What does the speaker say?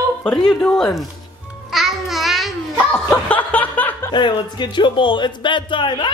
What are you doing? Hey, let's get you a bowl. It's bedtime.